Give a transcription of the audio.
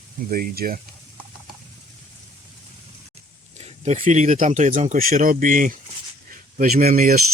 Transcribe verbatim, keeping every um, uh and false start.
wyjdzie. Do chwili, gdy tamto jedzonko się robi, weźmiemy jeszcze.